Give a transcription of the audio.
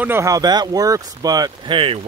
Don't know how that works, but hey,